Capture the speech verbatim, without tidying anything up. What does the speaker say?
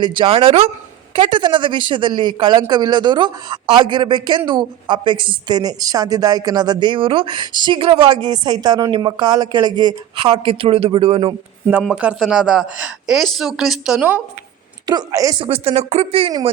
ಜಾಣರು, ಕೆಟ್ಟತನದ ವಿಷಯದಲ್ಲಿ ಕಳಂಕವಿಲ್ಲದವರು ಆಗಿರಬೇಕೆಂದು ಅಪೇಕ್ಷಿಸುತ್ತೇನೆ. ಶಾಂತಿದಾಯಕನಾದ ದೇವರು ಶೀಘ್ರವಾಗಿ ಸೈತಾನನು ನಿಮ್ಮ ಕಾಲ ಕೆಳಗೆ ಹಾಕಿ ತುಳಿದು ಬಿಡುವನು. ನಮ್ಮ ಕರ್ತನಾದ ಯೇಸು ಕ್ರಿಸ್ತನು ಯೇಸು ಕ್ರಿಸ್ತನ ಕೃಪೆಯು ನಿಮ್ಮ.